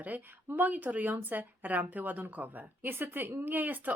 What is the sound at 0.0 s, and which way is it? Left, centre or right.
A woman's voice, right.